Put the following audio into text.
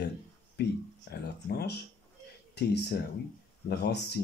Pi على 12 تيساوي ال racine.